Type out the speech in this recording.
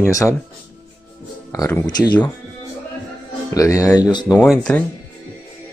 De sal, agarré un cuchillo, le dije a ellos no entren.